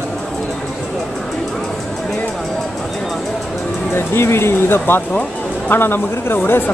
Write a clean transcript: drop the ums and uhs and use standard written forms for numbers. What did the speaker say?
அப்படியே வாங்க, அப்படியே வாங்க. இந்த டிவிடி இதை பார்த்தோம். ஆனால் நமக்கு இருக்கிற ஒரே